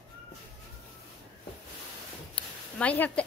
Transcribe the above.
Might have to